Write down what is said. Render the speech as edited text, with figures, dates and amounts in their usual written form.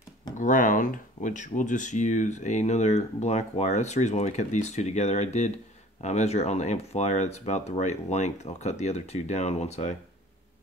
Ground, which we'll just use another black wire. That's the reason why we kept these two together. I did measure it on the amplifier. It's about the right length. I'll cut the other two down once I